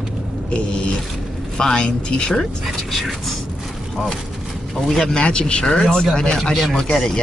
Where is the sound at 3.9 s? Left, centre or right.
Centre.